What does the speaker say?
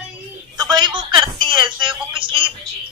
तो भाई वो करती है ऐसे, वो पिछली।